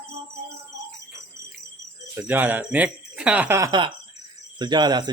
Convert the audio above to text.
สุดยอดอะเน็ก สุดยอดอะ